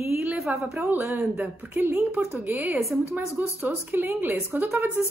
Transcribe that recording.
E levava para a Holanda, porque ler em português é muito mais gostoso que ler em inglês. Quando eu estava desesperada,